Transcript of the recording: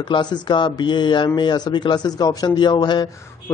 Classes का, BA या MA या सभी क्लासेस का ऑप्शन दिया हुआ है।